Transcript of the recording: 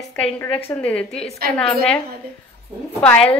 इसका इंट्रोडक्शन दे देती हूँ। इसका नाम है पायल।